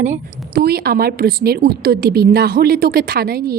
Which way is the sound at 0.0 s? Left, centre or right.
Right.